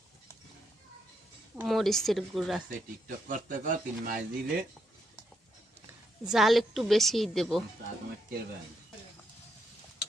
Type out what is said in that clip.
মরিচের গুঁড়া। টিকটক করতে কর তিন মাস দিলে। জাল একটু বেশিই দেব। তা তোমার টের পাবেন।